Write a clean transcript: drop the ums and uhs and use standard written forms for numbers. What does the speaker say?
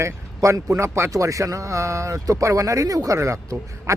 पण पुन्हा 5 वर्षानं तो परवाना रिन्यू करायला लागतो.